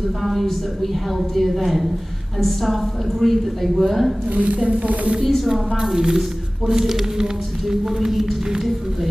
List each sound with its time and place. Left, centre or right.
0.2 s a woman's voice: centre
1.5 s a woman's voice: centre
4.3 s a woman's voice: right
4.6 s speech: right
5.2 s a woman's voice: centre
5.8 s a woman's voice: centre